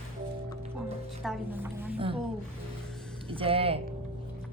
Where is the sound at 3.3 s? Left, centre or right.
Centre.